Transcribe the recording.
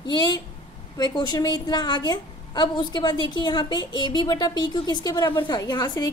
ये क्वेश्चन में इतना आ गया। अब उसके बाद देखिए यहाँ पे AB बटा PQ किसके बराबर था, यहाँ से।